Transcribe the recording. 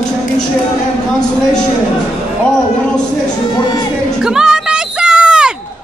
Championship and consolation. All 106, report to stage. Come on, Mason!